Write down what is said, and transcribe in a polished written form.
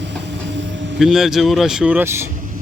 Günlerce uğraş uğraş.